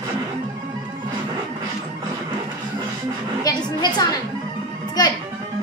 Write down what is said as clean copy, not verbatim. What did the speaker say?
Getting some hits on him. It's good.